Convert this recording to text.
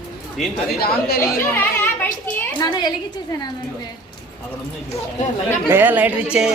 దీంతో. నాన్న వెలిగించేసాను నువ్వే. అక్కడ ఉంది చూడు. ఏ లైటర్ ఇచ్చే.